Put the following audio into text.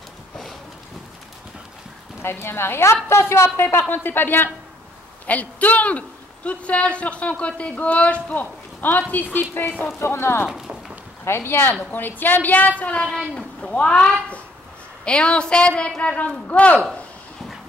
Très bien Marie. Hop, attention après, par contre, c'est pas bien. Elle tombe toute seule sur son côté gauche pour anticiper son tournant. Très bien, donc on les tient bien sur la rêne droite et on cède avec la jambe gauche.